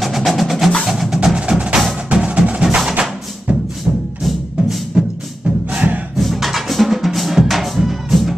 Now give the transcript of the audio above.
(no speech)